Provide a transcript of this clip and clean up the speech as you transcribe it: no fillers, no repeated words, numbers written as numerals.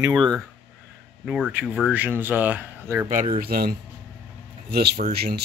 Newer two versions, they're better than this version.